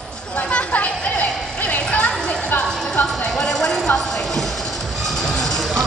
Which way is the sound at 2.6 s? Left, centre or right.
Centre.